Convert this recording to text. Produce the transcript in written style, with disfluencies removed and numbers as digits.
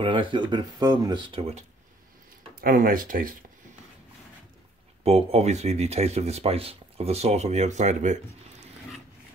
But a nice little bit of firmness to it. And a nice taste. But obviously the taste of the spice, of the sauce on the outside of it,